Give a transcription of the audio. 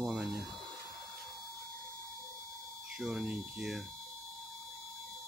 Вон они, черненькие.